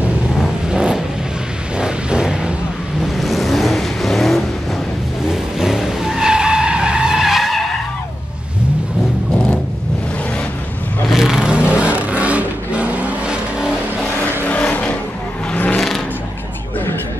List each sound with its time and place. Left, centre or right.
0.7 s vehicle: centre
1.8 s a sound: centre
3.0 s vehicle: centre
5.3 s skidding: centre
11.1 s vehicle: centre; by 13.4 s right
14.5 s vehicle: left